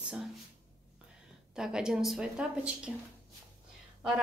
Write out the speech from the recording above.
Так, одену свои тапочки.